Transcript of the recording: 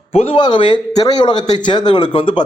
பொதுவாகவே திரையுலகத்தை சேர்ந்தவர்களுக்கு வந்து